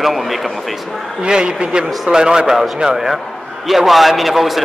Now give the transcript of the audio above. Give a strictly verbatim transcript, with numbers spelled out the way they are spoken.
On with makeup on my face. Yeah, you've been given Stallone eyebrows, you know that, yeah? Yeah, well, I mean, I've always said.